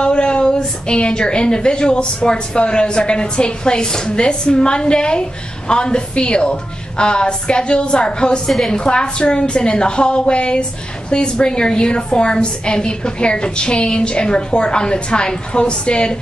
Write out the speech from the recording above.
Photos and your individual sports photos are going to take place this Monday on the field. Schedules are posted in classrooms and in the hallways. Please bring your uniforms and be prepared to change and report on the time posted.